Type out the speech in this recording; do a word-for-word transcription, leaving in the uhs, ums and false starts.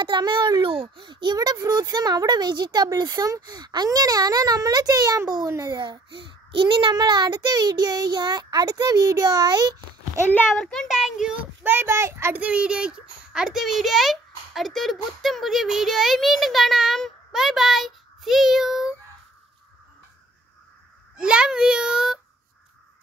മാത്രമേ ഉള്ളൂ. ഇവിടെ ഫ്രൂട്ട്സും അവിടെ വെജിറ്റബിൾസും അങ്ങനെയാണ് നമ്മൾ ചെയ്യാൻ പോകുന്നത്. ഇനി നമ്മൾ അടുത്ത വീഡിയോ അടുത്ത വീഡിയോ ആയി എല്ലാവർക്കും thank you, bye bye. അടുത്ത വീഡിയോ അടുത്ത വീഡിയോ ആയി അടുത്തൊരു പുത്തൻ പുതിയ വീഡിയോ ആയി വീണ്ടും കാണാം. Bye bye, see you, love you.